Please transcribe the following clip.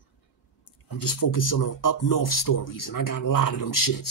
I'm just focusing on up north stories, and I got a lot of them shits.